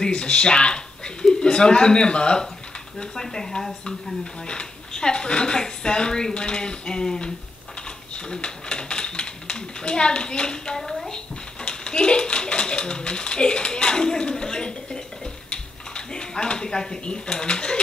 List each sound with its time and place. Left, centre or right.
0.0 s speech: left
8.3 s a sound: left
10.8 s a woman's voice: centre
11.6 s speech: left
15.5 s a sound: left
17.0 s speech: left